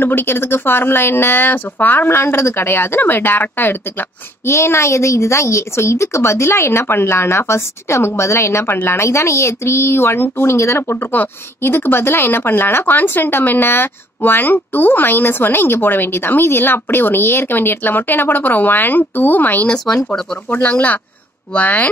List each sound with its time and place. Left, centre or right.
0.0 s speech: left
4.5 s speech: left
10.9 s speech: left